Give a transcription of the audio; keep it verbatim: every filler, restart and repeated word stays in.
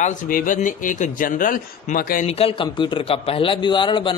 Charles Babbage ने एक general mechanical computer का पहला विवरण बनाया।